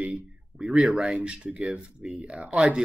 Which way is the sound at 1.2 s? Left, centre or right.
Right.